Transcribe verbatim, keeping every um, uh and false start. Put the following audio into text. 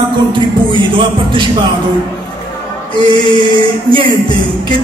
Ha contribuito, ha partecipato e niente, che.